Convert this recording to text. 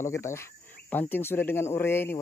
Kalau kita pancing sudah dengan urea ini.